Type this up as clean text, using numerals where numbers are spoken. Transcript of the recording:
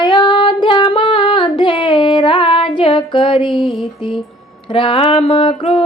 अयोध्यामध्ये Raj करीती. Ram.